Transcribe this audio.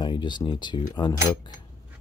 Now you just need to unhook.